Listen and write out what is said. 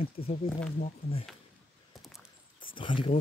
Das auch wieder was machen. Das ist doch eine große.